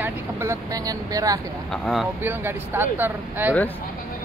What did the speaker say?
Jadi kebelet pengen berak ya. Mobil nggak di starter. Terus?